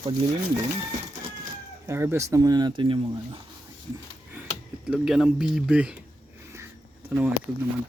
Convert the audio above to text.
Paglilimlim, harvest na muna natin yung mga ano, itlog yan ng bibe. Ito naman itlog naman.